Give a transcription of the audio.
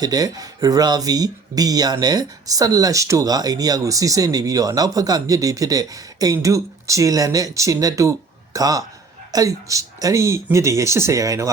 ဖြစ်တဲ့ Ravi, Beas နဲ့ Sutlej တို့ကအိန္ဒိယကိုစီးဆင်းနေပြီးတော့အနောက်ဘက်ကမြစ်တွေဖြစ်တဲ့အိန္ဒု၊ဂျေလန်နဲ့ခြေနက်တို့ကအဲ့ဒီမြစ်တွေရဲ့80ရာခိုင်နှုန်းက